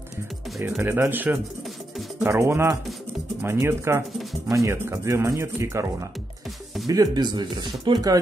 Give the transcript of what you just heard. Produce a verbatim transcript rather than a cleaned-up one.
Поехали дальше. Корона, монетка, монетка. Две монетки и корона. Билет без выигрыша. Только